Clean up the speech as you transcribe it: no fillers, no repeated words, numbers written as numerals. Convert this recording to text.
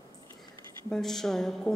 Большая комната.